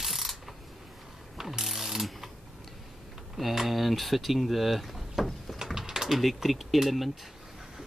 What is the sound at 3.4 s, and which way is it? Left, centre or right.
Pulleys, centre.